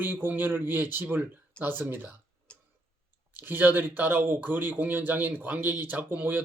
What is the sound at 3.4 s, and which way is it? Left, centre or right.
Speech, right.